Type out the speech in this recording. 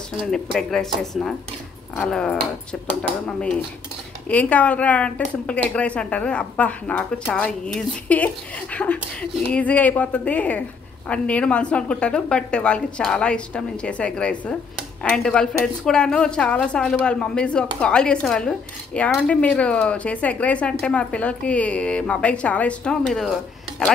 నేను ఎప్పుడు egg rice చేసినా వాళ్ళు చెప్తుంటారు, మమ్మీ ఏం కావాలరా అంటే సింపుల్గా ఎగ్ రైస్ అంటారు. అబ్బా నాకు చాలా ఈజీగా అయిపోతుంది అని నేను మనసులో అనుకుంటాను. బట్ వాళ్ళకి చాలా ఇష్టం నేను చేసే egg rice. And వాళ్ళ ఫ్రెండ్స్ కూడాను చాలాసార్లు వాళ్ళ మమ్మీస్ కాల్ చేసేవాళ్ళు, ఏమంటే మీరు చేసే ఎగ్ రైస్ అంటే మా పిల్లలకి, మా అబ్బాయికి చాలా ఇష్టం, మీరు ఎలా